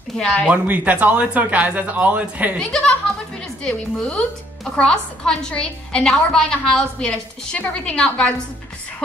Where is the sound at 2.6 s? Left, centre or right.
Centre.